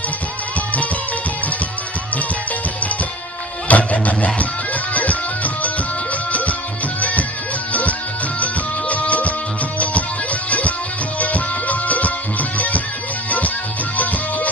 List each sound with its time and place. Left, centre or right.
3.6 s music: left
7.0 s music: left
8.4 s music: left
11.1 s music: left